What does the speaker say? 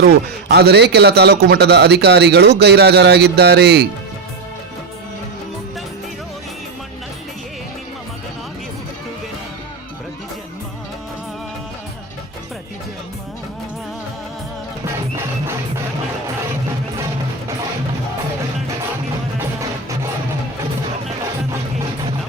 ಆದರೆ ಕೆಲ ತಾಲೂಕು ಮಟ್ಟದ ಅಧಿಕಾರಿಗಳು ಗೈರಾಜರಾಗಿದ್ದಾರೆ. ಮುಟ್ಟಂತಿರೋ ಈ ಮಣ್ಣಲ್ಲಿಯೇ ನಿಮ್ಮ ಮಗನಾಗಿ ಹುಟ್ಟುವೆನ ಪ್ರತಿ ಜನ್ಮ, ಪ್ರತಿ ಜನ್ಮ. ಕನ್ನಡಕ್ಕಾಗಿ ಜನನ, ಕನ್ನಡಕ್ಕಾಗಿ ಮರಣ, ಕನ್ನಡತನಕ್ಕೆ.